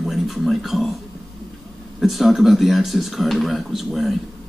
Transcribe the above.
Waiting for my call. Let's talk about the access card Iraq was wearing.